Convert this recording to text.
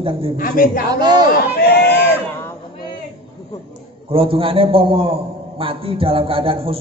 Ndang duwe bojo. Amin ya Allah. Amin. Kula dungane pomo mati dalam keadaan.